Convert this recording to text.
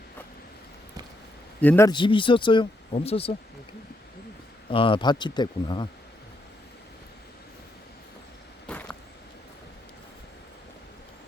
옛날에 집이 있었어요? 없었어? 아, 밭이 뗐구나.